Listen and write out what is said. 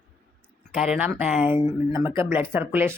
കാരണം നമുക്ക് blood circulation.